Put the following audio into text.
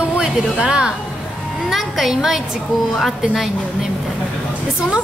覚えてるから、なんかいまいちこう合ってないんだよねみたいな。でその。